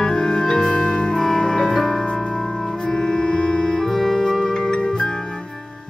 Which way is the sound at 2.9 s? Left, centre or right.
Left.